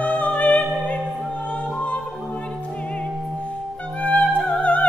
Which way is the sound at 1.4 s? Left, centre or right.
Left.